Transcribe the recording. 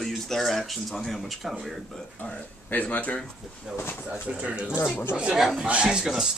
Use their actions on him, which is kind of weird, but all right. Hey, it's my turn. No, it's Whose turn is it? I still got my She's gonna.